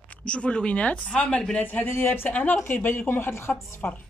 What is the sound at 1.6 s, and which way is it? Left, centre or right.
Speech, left.